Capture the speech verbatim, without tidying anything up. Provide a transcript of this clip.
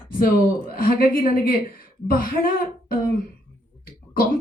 So ಹಾಗಾಗಿ ನನಗೆ ಬಹಳ.